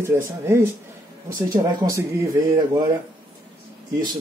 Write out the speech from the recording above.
Dessa vez, você já vai conseguir ver agora isso.